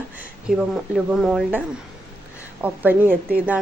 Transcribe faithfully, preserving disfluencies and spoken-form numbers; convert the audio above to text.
ഹിബ ലുബമോളുടെ ഒപ്പനി എത്തി. ഇതാണ്.